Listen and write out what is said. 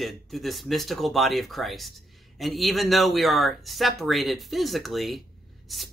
Through this mystical body of Christ. And even though we are separated physically,